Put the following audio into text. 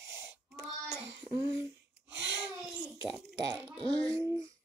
Put that on. Let's get that in.